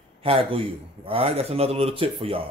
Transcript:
Haggle you. All right, that's another little tip for y'all.